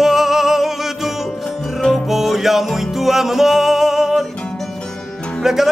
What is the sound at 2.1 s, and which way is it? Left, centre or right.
Music, centre.